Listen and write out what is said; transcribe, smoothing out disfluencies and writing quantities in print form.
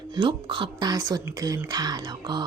ลบขอบตาส่วนเกินค่ะ แล้วก็